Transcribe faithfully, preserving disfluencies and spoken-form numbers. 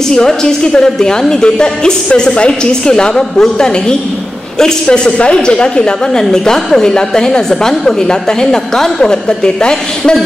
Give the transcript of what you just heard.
किसी और चीज़ की तरफ ध्यान नहीं देता, इस स्पेसिफाइड चीज़ के अलावा बोलता नहीं, एक स्पेसिफाइड जगह के अलावा ना निगाह को हिलाता है, ना ज़बान को हिलाता है, ना कान को हरकत देता है, ना।